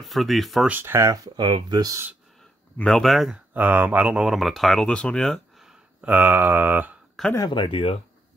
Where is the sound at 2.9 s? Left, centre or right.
Centre.